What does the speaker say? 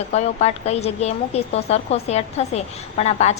કયો પાર્ટ કઈ જગ્યાએ મૂકીશ તો સરખો સેટ થશે. પણ આ પાછળ.